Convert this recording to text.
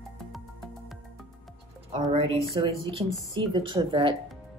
Alrighty, so as you can see, the Trivette